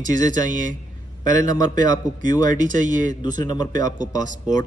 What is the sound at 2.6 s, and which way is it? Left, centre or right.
Speech, right.